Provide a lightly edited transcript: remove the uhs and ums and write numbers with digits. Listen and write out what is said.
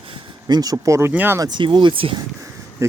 В іншу пору дня на цій вулиці.